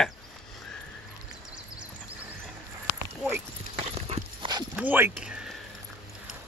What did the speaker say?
Boy. Boy.